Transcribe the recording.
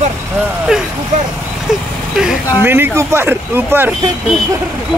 Mini Cooper ऊपर।